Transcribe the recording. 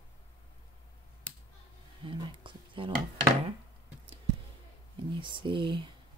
And I clip that off there. And you see